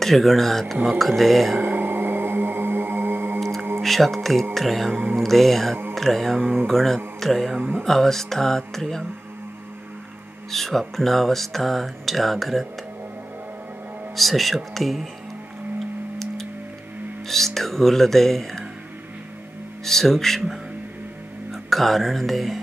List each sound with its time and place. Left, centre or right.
0.0 s speech: centre
1.6 s music: right
3.8 s speech: centre
10.5 s speech: centre
14.1 s speech: centre
17.6 s speech: centre
19.8 s speech: centre
21.5 s speech: centre